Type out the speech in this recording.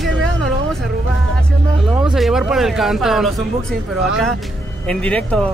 Nos lo vamos a robar, ¿sí o no? Nos lo vamos a llevar para el cantón. Para los unboxing, pero acá en directo.